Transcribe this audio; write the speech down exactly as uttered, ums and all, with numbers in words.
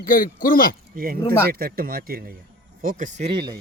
குருமா. ஐயா, இந்த சைடு தட்டு மாற்றிருங்க ஐயா, ஃபோக்கஸ் சரியில்லை.